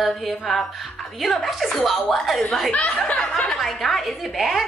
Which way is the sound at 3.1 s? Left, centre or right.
Centre.